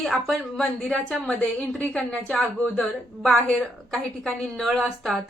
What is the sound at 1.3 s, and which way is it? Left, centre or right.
A woman's voice, centre.